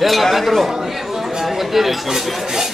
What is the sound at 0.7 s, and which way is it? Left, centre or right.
Chatter, centre.